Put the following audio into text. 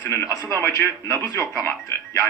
Asıl amacı nabız yoklamaktı. Yani